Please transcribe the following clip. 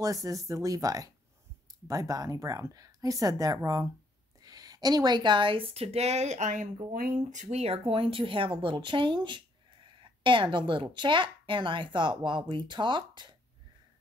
Is the Levi by Bonnie Brown. I said that wrong. Anyway, guys, today we are going to have a little change and a little chat. And I thought while we talked,